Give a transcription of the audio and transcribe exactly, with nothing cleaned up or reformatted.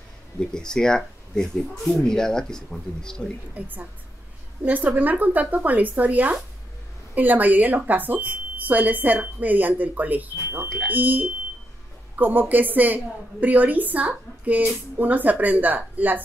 De que sea desde tu mirada que se cuente una historia. Exacto. Nuestro primer contacto con la historia, en la mayoría de los casos, suele ser mediante el colegio, ¿no? Claro. Y como que se prioriza que uno se aprenda las